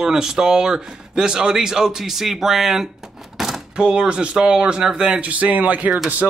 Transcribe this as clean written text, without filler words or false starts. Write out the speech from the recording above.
And installer. These OTC brand pullers, installers, and everything that you're seeing, like here, the